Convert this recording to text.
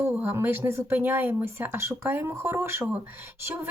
Ми ж не зупиняємося, а шукаємо хорошого, щоб